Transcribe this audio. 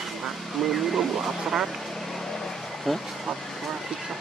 មើលអត់ស្រាប់ ហ៎ អត់ស្រាប់តិច។